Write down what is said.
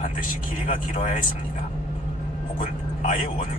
반드시 길이가 길어야 했습니다. 혹은 아예 원.